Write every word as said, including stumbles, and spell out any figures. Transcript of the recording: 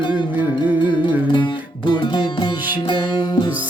Ömür bu gidişle.